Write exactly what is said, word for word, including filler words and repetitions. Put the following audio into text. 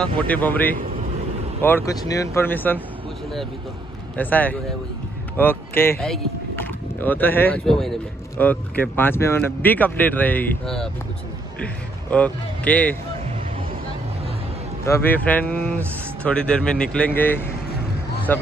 मोटी भमरी। और कुछ न्यू इन्फॉर्मेशन? कुछ नहीं अभी तो। ऐसा है जो है वही। ओके। आएगी। वो तो है। पाँचवें महीने में। ओके, पाँचवें महीने बिग अपडेट रहेगी। हाँ, अभी कुछ नहीं। ओके, तो अभी फ्रेंड्स थोड़ी देर में निकलेंगे। सब।